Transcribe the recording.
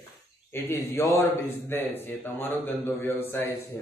It is your business. એ તમારો ધંધો, વ્યવસાય છે.